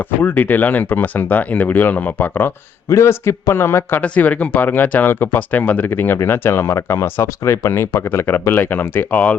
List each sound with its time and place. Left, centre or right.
0.2 s speech: left
2.9 s a man's voice: left
4.0 s speech: left